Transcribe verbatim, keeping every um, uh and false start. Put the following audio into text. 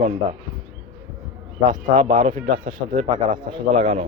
ঘন্টা। রাস্তা বারো ফিট রাস্তার সাথে, পাকা রাস্তার সাথে লাগানো।